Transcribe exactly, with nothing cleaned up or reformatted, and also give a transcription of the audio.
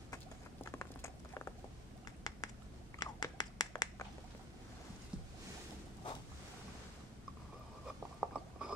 Okay.